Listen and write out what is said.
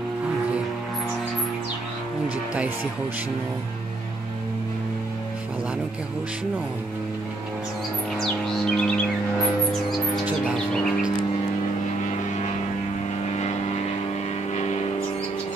Vamos ver onde está esse rouxinol. Falaram que é rouxinol. Deixa eu dar a volta.